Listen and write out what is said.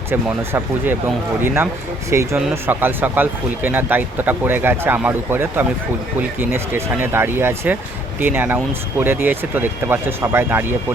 হচ্ছে মনসা পুজো এবং হরিনাম, সেই জন্য সকাল সকাল ফুল কেনার দায়িত্বটা পড়ে গেছে আমার উপরে। তো আমি ফুল ফুল কিনে স্টেশনে দাঁড়িয়ে আছে, ট্রেন অ্যানাউন্স করে দিয়েছে। তো দেখতে পাচ্ছ সবাই দাঁড়িয়ে।